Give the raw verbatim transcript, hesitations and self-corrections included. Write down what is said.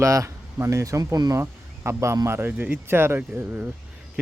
মানে সম্পূর্ণ আব্বা আম্মার এই যে ইচ্ছার।